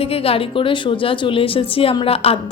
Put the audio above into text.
থেকে গাড়ি করে সোজা চলে এসেছি আমরা।